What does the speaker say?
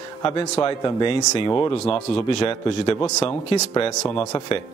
Abençoai também, Senhor, os nossos objetos de devoção que expressam nossa fé.